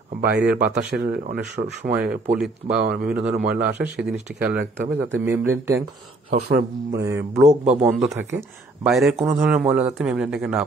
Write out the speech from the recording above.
বাইরের বাতাসের অনেক সময় পলিত বা বিভিন্ন ধরনের ময়লা আসে, সেই জিনিসটি খেয়াল রাখতে হবে যাতে মেমব্রেন ট্যাঙ্ক সবসময় মানে ব্লক বা বন্ধ থাকে, বাইরের কোনো ধরনের ময়লা যাতে মেমব্রেন ট্যাঙ্কে না।